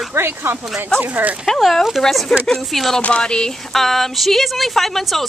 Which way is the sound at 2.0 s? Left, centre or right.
Centre.